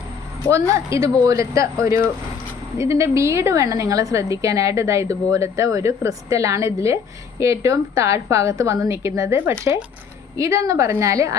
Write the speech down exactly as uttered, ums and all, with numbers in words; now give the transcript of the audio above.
ഒന്ന് ഇതുപോലത്തെ ഒരു ഇതിന്റെ ബീഡ് വേണം നിങ്ങൾ ശ്രദ്ധിക്കാനായിട്ട്. ഇതാ ഇതുപോലത്തെ ഒരു ക്രിസ്റ്റലാണ് ഇതിൽ ഏറ്റവും താഴ്ഭാഗത്ത് വന്ന് നിൽക്കുന്നത്. പക്ഷേ ഇതെന്ന് പറഞ്ഞാൽ.